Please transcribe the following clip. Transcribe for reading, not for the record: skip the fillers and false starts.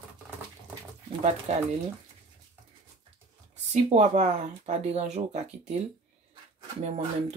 M pa t kale l. Si po a pa deranje w, ou ka kite l. Men mwen menm.